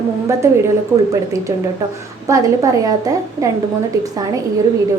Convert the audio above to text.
മുമ്പത്തെ വീഡിയോയിലൊക്കെ ഉൾപ്പെടുത്തിയിട്ടുണ്ട് കേട്ടോ. അപ്പോൾ അതിൽ പറയാത്ത 2-3 ടിപ്സാണ് ഈ ഒരു വീഡിയോ.